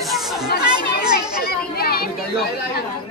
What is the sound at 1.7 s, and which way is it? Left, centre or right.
Speech, left.